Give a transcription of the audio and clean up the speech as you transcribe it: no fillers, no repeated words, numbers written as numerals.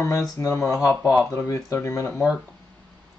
Minutes, and then I'm going to hop off. That'll be a 30-minute mark.